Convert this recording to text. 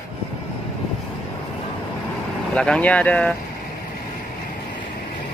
Belakangnya ada.